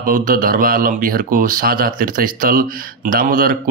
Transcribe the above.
बौद्ध धर्मावलम्बीहरूको साझा तीर्थस्थल दामोदर।